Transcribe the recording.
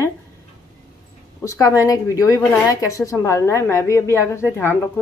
उसका मैंने एक वीडियो भी बनाया है कैसे संभालना है। मैं भी अभी आगे से ध्यान रखूँ।